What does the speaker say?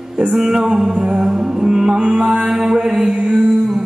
There's no doubt in my mind where you.